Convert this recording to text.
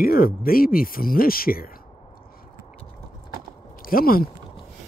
You're a baby from this year. Come on.